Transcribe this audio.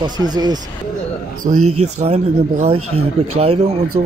Was hier so ist. So, hier geht's rein in den Bereich Bekleidung und so.